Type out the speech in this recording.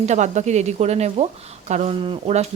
বাদবাকি রেডি করে নেব, কারণ ওরা।